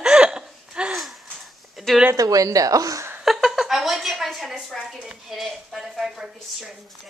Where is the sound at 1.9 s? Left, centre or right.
Centre.